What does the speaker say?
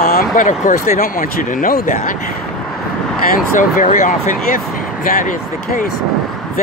But of course, they don't want you to know that. And so very often, if that is the case,